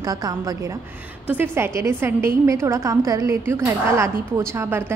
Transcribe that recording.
का काम वगैरह। तो सिर्फ सैटरडे संडे ही मैं थोड़ा काम कर लेती हूँ, घर का लादी पोछा बर्तन।